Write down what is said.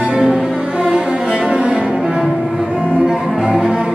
(no speech)